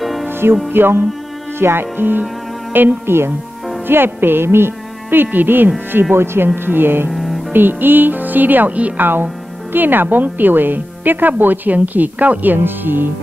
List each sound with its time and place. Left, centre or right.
0.0 s music: centre
0.3 s music: right
0.7 s speech: right
1.6 s speech: right
6.1 s speech: right
7.1 s music: centre
7.5 s speech: right
8.7 s a woman's voice: right
9.7 s speech: right